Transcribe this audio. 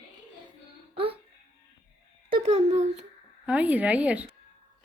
Ah, da pembe oldu. Hayır hayır.